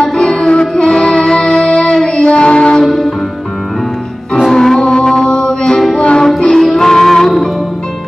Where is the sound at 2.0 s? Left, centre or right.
Left.